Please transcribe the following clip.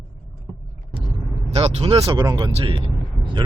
내가 둔해서 그런 건지.